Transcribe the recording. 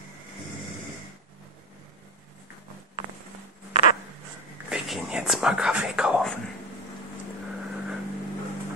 Wir gehen jetzt mal Kaffee kaufen.